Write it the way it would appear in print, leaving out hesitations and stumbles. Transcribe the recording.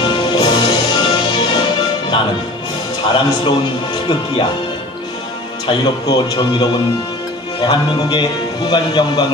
나는 자랑스러운 태극기야. 자유롭고 정의로운 대한민국의 무궁한 영광을.